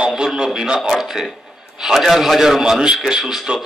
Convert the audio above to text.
সম্পূর্ণ বিনা অর্থে হাজার হাজার মানুষকে সুস্থ।